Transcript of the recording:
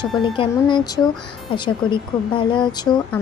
সকলে কেমন আছো? আশা করি খুব ভালো আছো।